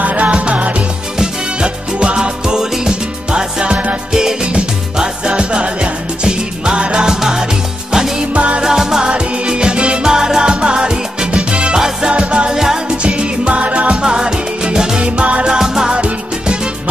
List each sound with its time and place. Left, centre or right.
0.0 s music: right
0.3 s music: right; by 7.4 s centre
8.3 s music: right
8.6 s music: centre
12.1 s music: right
12.5 s music: centre
12.9 s music: right
14.0 s music: centre
15.0 s music: right
15.4 s music: centre